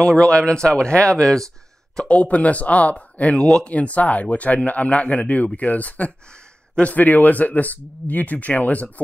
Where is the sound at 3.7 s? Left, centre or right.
Left.